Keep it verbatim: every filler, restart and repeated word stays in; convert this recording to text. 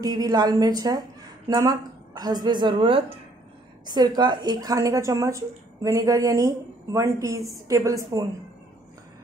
हुई लाल मिर्च है, नमक हस्ब ज़रूरत, सिरका एक खाने का चम्मच, विनेगर यानी one T table spoon.